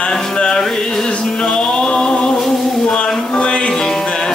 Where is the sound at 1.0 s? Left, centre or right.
Left.